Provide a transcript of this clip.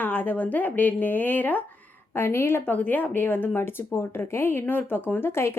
அதை வந்து அப்படியே நேராக நீள பகுதியாக அப்படியே வந்து மடித்து போட்டிருக்கேன். இன்னொரு பக்கம் வந்து கை.